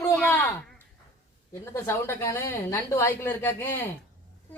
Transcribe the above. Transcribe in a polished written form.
சாப்பிடுவோமா? என்னத்த சவுண்ட காணு, நண்டு வாய்க்குள்ள இருக்காக்கு.